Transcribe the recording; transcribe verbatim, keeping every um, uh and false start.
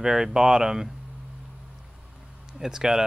Very bottom, it's got